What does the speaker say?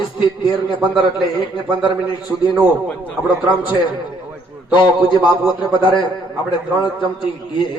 થી 13:15 એટલે 1:15 સુધીનો આપણો ક્રમ છે. તો પૂજ્ય બાપુ અત્રે પધારે. આપણે 3 ચમચી ઘી.